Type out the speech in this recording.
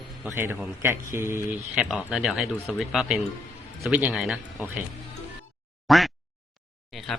โอเคเดี๋ยวผมแกะ keycap ออกแล้วเดี๋ยวให้ดูสวิตช์ว่าเป็นสวิตช์ยังไงนะ โอเค โอเคครับ